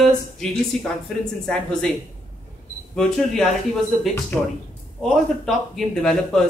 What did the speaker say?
Year's GDC conference in San Jose, virtual reality was the big story. All the top game developers